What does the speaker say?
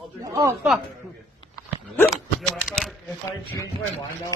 Oh, fuck. Yo, if I change my mind now.